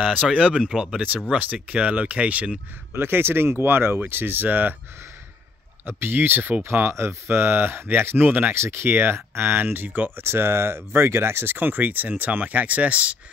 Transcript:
Urban plot, but it's a rustic location. We're located in Guaro, which is a beautiful part of the northern Axarquia, and you've got very good access, concrete and tarmac access.